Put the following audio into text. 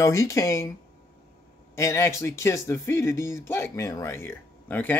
He came and actually kissed the feet of these black men right here. Okay?